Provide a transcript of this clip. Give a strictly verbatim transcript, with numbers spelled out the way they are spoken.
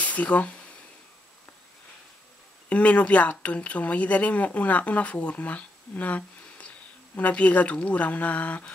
Meno piatto, insomma, gli daremo una, una forma, una, una piegatura, una,